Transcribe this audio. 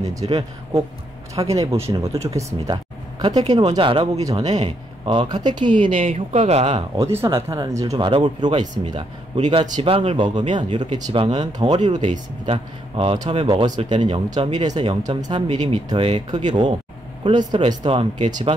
있는지를 꼭 확인해 보시는 것도 좋겠습니다. 카테킨을 먼저 알아보기 전에 카테킨의 효과가 어디서 나타나는지를 좀 알아볼 필요가 있습니다. 우리가 지방을 먹으면 이렇게 지방은 덩어리로 되어 있습니다. 처음에 먹었을 때는 0.1에서 0.3mm의 크기로 콜레스테롤 에스터와 함께 지방